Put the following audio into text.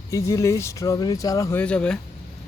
Easily strawberry চারা হয়ে যাবে।